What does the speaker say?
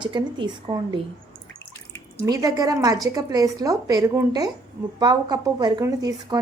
మజ్జిగని తీసుకోండి. మీ దగ్గర మజ్జిగ ప్లేస్లో పెరుగు ఉంటే ముప్పావు కప్పు పెరుగును తీసుకొని.